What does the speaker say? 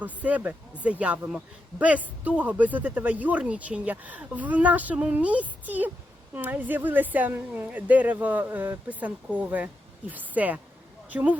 Про себе заявимо. Без того, без от этого ёрничання в нашому місті з'явилося дерево писанкове і все. Чому?